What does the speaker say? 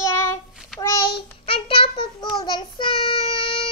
Ray, a drop of golden sun.